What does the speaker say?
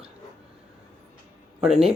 உடனே.